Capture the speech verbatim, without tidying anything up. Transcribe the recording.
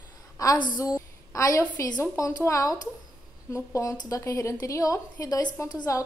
azul. Aí eu fiz um ponto alto no ponto da carreira anterior e dois pontos altos.